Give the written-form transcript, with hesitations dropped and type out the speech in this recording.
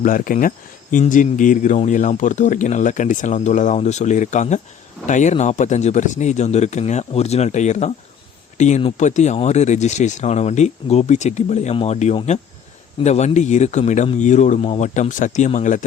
இருக்குங்க. இன்ஜின், கீர், கிரவுண்ட் எல்லாம் பொறுத்த வரைக்கும் நல்ல கண்டிஷனில் வந்து உள்ளதாக வந்து சொல்லியிருக்காங்க. டயர் 45% வந்து இருக்குங்க. ஒரிஜினல் டயர் தான். TN 36 ரெஜிஸ்ட்ரேஷனான வண்டி. கோபிச்செட்டிப்பாளையம் ஆடியோங்க. இந்த வண்டி இருக்கும் இடம் ஈரோடு மாவட்டம் சத்தியமங்கலத்தில்.